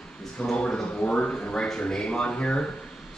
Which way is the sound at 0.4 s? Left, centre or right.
Centre.